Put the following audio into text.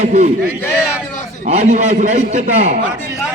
ఆదివాసుల ఐక్యత.